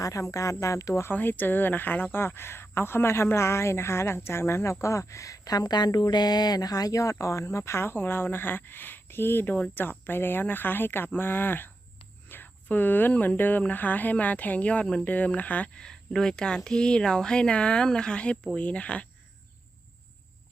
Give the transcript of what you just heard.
ทำการตามตัวเขาให้เจอนะคะ แล้วก็เอาเข้ามาทำลายนะคะ หลังจากนั้นเราก็ทำการดูแลนะคะ ยอดอ่อนมะพร้าวของเรานะคะ ที่โดนเจาะไปแล้วนะคะ ให้กลับมา ฟื้นเหมือนเดิมนะคะ ให้มาแทงยอดเหมือนเดิมนะคะ โดยการที่เราให้น้ำนะคะ ให้ปุ๋ยนะคะ